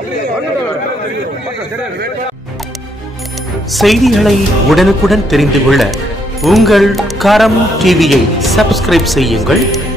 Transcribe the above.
செய்திகளை உடனுக்குடன் தெரிந்து கொள்ள உங்கள் கரம் டிவியை சப்ஸ்கிரைப் செய்யுங்கள்.